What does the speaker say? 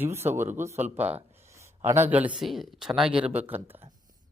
ಜೀವಿಸೋವರೆಗೂ ಸ್ವಲ್ಪ ಹಣ ಗಳಿಸಿ ಚೆನ್ನಾಗಿರ್ಬೇಕಂತ.